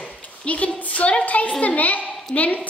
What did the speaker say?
You can sort of taste the mint.